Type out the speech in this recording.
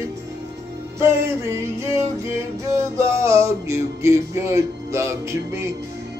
Baby, you give good love, you give good love to me.